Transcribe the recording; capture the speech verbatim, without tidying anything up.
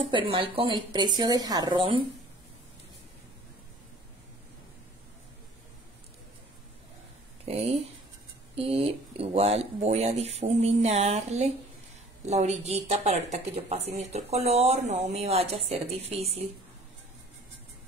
Súper mal con el precio del jarrón. Ok. Y igual voy a difuminarle la orillita para ahorita que yo pase mi otro color, no me vaya a ser difícil.